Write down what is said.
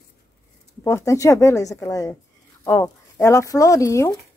O importante é a beleza que ela é. Ó, ela floriu.